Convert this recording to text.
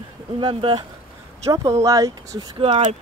Remember, drop a like, subscribe.